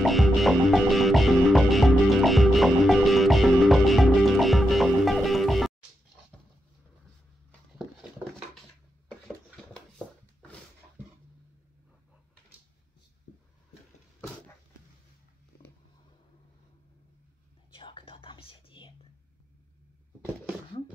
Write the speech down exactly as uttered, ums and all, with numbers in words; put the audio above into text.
Ну чё, кто там сидит? А?